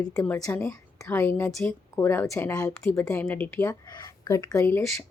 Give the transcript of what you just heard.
રીતે મરચાંને થાળીના જે કોરા છે એના હેલ્પથી બધા એમના ડીટિયા કટ કરી લઈશ.